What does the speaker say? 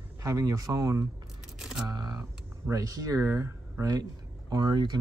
Having your phone right here, right? Or you can